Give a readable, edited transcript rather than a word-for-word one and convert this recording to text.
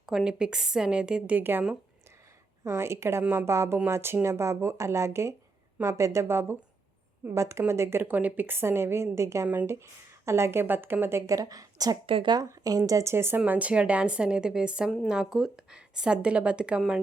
కొన్ని పిక్స్ అనేది దిగాము. ఇక్కడ మా బాబు, మా చిన్న బాబు, అలాగే మా పెద్ద బాబు బతుకమ్మ దగ్గర కొన్ని పిక్స్ అనేవి దిగామండి. అలాగే బతుకమ్మ దగ్గర చక్కగా ఎంజాయ్ చేసాం, మంచిగా డ్యాన్స్ అనేది వేసాం. నాకు సద్దుల బతుకమ్మ.